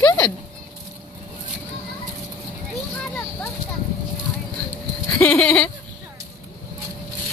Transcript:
Good. We have a book of Charlie.